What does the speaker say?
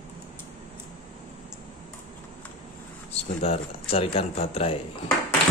Sebentar, carikan baterai.